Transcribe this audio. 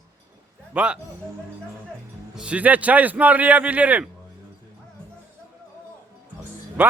Bak. Size çay ısmarlayabilirim. Bak.